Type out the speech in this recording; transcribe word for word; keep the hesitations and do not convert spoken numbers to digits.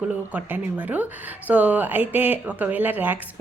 కొట్టనివ్వరు. So అయితే ఒకవేళ racks.